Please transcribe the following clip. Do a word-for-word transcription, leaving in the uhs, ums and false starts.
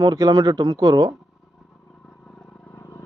ಮೂರು ಕಿಲೋಮೀಟ್ರ್ ತುಮಕೂರು.